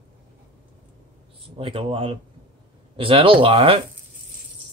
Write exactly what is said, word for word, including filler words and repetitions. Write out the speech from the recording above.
It's like a lot of... Is that a lot?